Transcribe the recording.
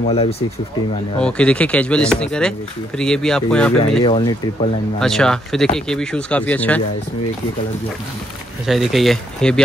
वाला भी 650 में आने वाला। ओके, देखिए कैजुअल स्नीकर है। फिर ये भी आपको यहाँ पे मिले ओनली 999 में। अच्छा, फिर देखिए ये भी शूज़ काफ़ी अच्छा है। इसमें एक ये कलर भी। अच्छा देखिए ये भी।